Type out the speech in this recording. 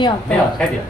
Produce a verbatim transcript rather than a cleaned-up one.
没有，开点。